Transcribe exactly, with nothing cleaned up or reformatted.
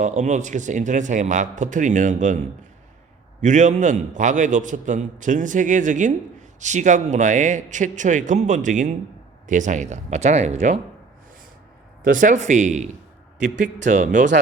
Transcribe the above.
업로드 시켜서 인터넷상에 막 퍼뜨리는 건 유례없는, 과거에도 없었던 전 세계적인 시각 문화의 최초의 근본적인 대상이다. 맞잖아요. 그죠? The selfie depict 묘사.